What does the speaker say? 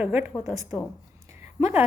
प्रगट होत असतो. मग.